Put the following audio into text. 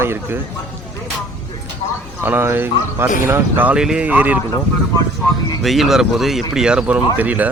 இருக்குது. ஆனால் பார்த்தீங்கன்னா காலையிலேயே ஏறி இருக்கணும். வெயில் வரப்போது எப்படி ஏற போகிறோம்னு தெரியல.